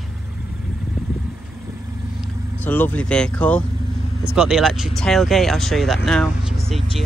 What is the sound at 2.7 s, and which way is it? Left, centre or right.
Speech, centre.